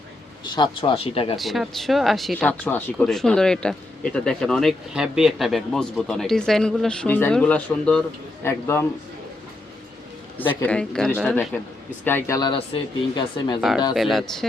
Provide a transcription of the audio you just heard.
780 টাকা করে। 780 টাকা। 780 করে। সুন্দর এটা। এটা দেখেন অনেক হেভি একটা ব্যাগ, মজবুত অনেক। ডিজাইনগুলো সুন্দর। ডিজাইনগুলো সুন্দর একদম। দেখেন জিনিসটা দেখেন, স্কাই কালার আছে, পিঙ্ক আছে, ম্যাজেন্টা আছে।